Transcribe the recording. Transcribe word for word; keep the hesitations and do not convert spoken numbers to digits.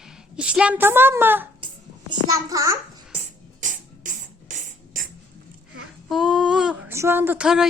İşlem tamam mı? İşlem tamam. Oo, şu anda tara.